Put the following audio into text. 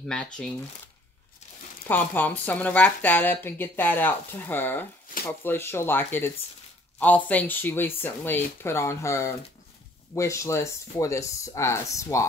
Matching pom-poms. So I'm going to wrap that up and get that out to her. Hopefully she'll like it. It's all things she recently put on her wish list for this swap.